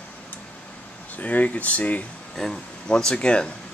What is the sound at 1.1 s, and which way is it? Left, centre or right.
Speech, left.